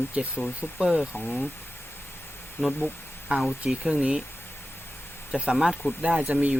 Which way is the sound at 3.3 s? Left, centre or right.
Centre.